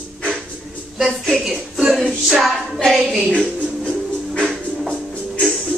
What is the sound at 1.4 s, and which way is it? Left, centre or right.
Music, centre.